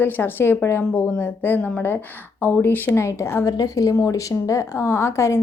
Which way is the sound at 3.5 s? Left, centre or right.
Left.